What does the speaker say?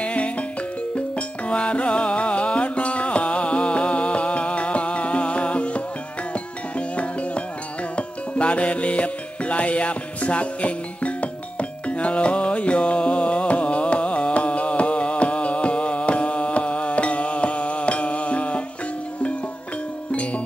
Warana tare liyep layap saking ngaloyo.